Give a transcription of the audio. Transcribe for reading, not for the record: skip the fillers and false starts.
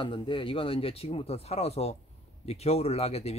놨는데 이거는 이제 지금부터 살아서 이제 겨울을 나게 되면.